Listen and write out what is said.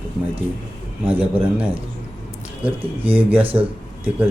माहिती माझ्यापर्यंत नाही आली. करते जे योग्य असेल ते करते.